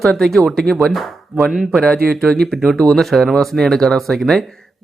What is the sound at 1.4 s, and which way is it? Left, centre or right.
Speech, centre.